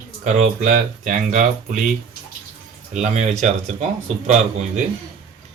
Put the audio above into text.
கருவேப்பிலை, தேங்காய், புளி எல்லாமே வச்சு அரைச்சிருக்கோம். சூப்பராக இருக்கும் இது.